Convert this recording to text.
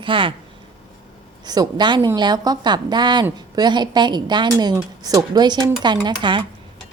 ค่ะ สุกด้านหนึ่งแล้วก็กลับด้านเพื่อให้แป้งอีกด้านหนึ่งสุกด้วยเช่นกันนะคะ